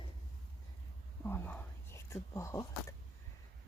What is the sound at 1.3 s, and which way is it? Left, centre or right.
Speech, centre.